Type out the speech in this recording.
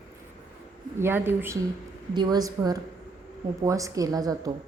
या दिवशी दिवसभर उपवास केला जातो.